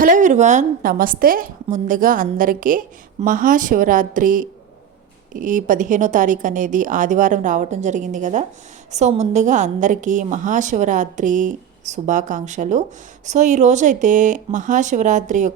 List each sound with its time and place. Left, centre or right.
0.0 s a woman's voice: right